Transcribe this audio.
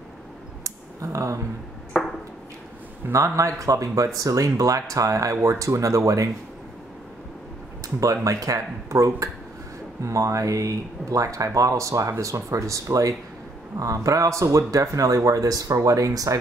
Not night clubbing, but Celine Black Tie I wore to another wedding. But my cat broke my black tie bottle, so I have this one for display. But I also would definitely wear this for weddings.